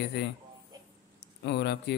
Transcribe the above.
से। और आपकी।